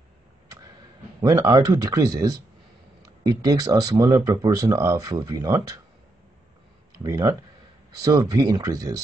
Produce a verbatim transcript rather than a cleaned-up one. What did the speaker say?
When R two decreases, it takes a smaller proportion of V naught, V naught, so V increases.